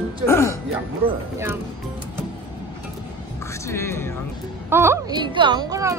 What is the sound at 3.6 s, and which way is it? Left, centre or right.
Speech, centre.